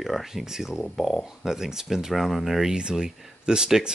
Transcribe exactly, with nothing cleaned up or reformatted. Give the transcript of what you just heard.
You can see the little ball. That thing spins around on there easily. This sticks.